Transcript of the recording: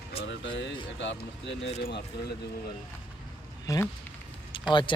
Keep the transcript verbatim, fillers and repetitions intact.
আর এটা এই একটা আট মিস্ত্রি নিয়ে রে মার করে দেবো গাড়ি। হুম, ও আচ্ছা।